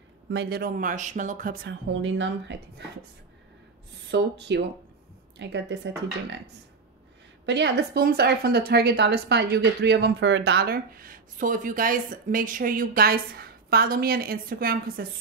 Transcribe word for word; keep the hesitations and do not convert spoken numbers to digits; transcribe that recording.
My little marshmallow cups are holding them. I think that is so cute. I got this at T J Maxx. But yeah, the spoons are from the Target dollar spot. You get three of them for a dollar. So if you guys, make sure you guys follow me on Instagram, because as